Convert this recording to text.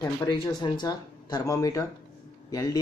Temperature sensor, thermometer, LDR.